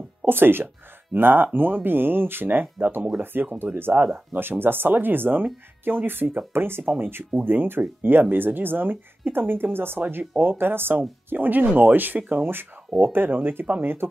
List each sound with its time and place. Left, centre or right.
0.2 s speech: right
9.9 s speech: right
10.6 s speech: right